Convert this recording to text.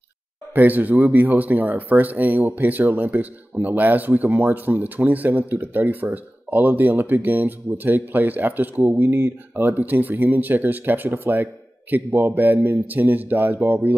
Pacers, we will be hosting our first annual Pacer Olympics on the last week of March from the 27th through the 31st. All of the Olympic Games will take place after school. We need Olympic teams for human checkers, capture the flag, kickball, badminton, tennis, dodgeball, relay.